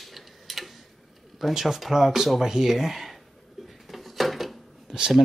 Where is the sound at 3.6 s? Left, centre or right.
Centre.